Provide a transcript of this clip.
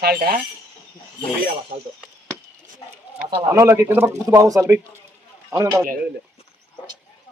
సాల్టా? అన్నంలోకి కింద పక్క గుర్తు బాగు సాల్ట్.